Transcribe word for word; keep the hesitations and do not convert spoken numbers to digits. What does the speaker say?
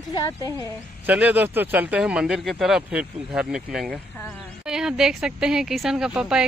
जाते हैं। चलिए दोस्तों चलते हैं मंदिर की तरफ, फिर घर निकलेंगे। हाँ। तो यहाँ देख सकते हैं किशन का पापा।